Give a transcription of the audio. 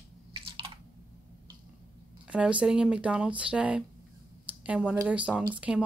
And I was sitting in McDonald's today, and one of their songs came